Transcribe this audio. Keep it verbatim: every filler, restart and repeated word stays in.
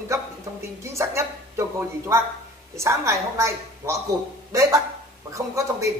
Cấp những thông tin chính xác nhất cho cô dì chú bác. Thì sáng ngày hôm nay ngõ cụt bế tắc mà không có thông tin.